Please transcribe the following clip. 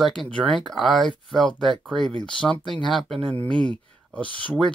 Second drink, I felt that craving. Something happened in me. A switch.